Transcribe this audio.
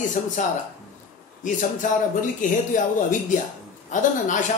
ಸಂಸಾರ. ಈ ಸಂಸಾರ ಬರಲಿಕ್ಕೆ ಹೇತು ಯಾವುದು? ಅವಿದ್ಯ. ಅದನ್ನು ನಾಶ.